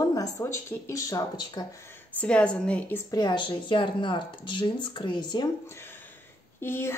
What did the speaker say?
Носочки и шапочка, связанные из пряжи YarnArt Jeans Crazy. И